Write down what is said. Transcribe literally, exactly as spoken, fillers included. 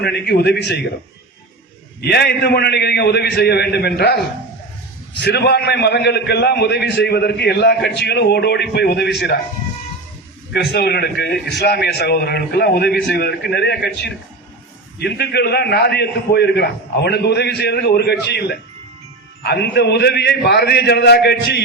முன்னணிக்கு உதவி செய்கிறது. ஏன் இந்து முன்னணிக்கு நீங்க உதவி செய்ய வேண்டும் என்றால், சிறுபான்மை மதங்களுக்கெல்லாம் உதவி செய்வதற்கு எல்லா கட்சிகளும் ஓடோடி போய் உதவி செய்றாங்க. கிறிஸ்தவர்களுக்கு, இஸ்லாமிய சகோதரர்களுக்கெல்லாம் உதவி செய்வதற்கு நிறைய கட்சி இருக்கு. இந்துக்கள் தான் நாதியத்து போயிருக்கிறான். அவனுக்கு உதவி செய்யறதுக்கு ஒரு கட்சி இல்லை. அந்த உதவியை பாரதிய ஜனதா கட்சி.